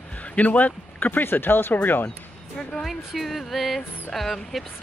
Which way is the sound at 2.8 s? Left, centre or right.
Centre.